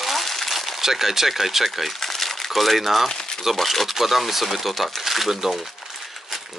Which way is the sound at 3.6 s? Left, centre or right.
Centre.